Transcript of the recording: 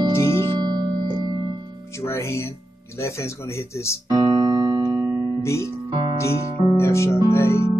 D with your right hand. Your left hand's going to hit this B, D, F sharp, A.